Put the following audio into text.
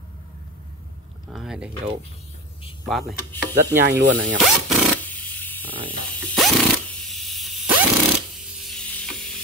Đấy, để Hiếu bắt này, rất nhanh luôn anh em. Đấy.